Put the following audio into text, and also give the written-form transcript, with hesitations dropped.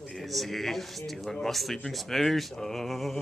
Busy stealing my sleeping space. Oh.